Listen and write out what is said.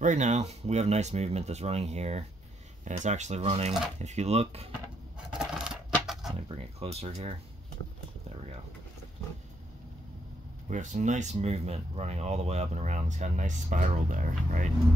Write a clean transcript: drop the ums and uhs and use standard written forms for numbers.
Right now, we have nice movement that's running here, and it's actually running, if you look, let me bring it closer here. There we go. We have some nice movement running all the way up and around. It's got a nice spiral there, right?